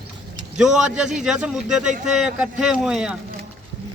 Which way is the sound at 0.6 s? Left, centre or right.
Centre.